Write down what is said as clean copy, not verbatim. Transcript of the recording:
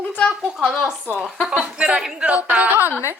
공짜 꼭 가져왔어. 먹느라 힘들었다. 또 왔네.